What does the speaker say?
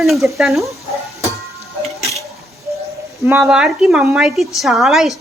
నేను చెప్తాను. మా వారికి మా అమ్మాయికి చాలా ఇష్టం.